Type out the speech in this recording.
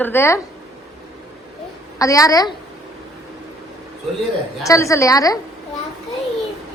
அது யாரு? சொல்லிடு. சொல்லு சொல்லு, யாரு?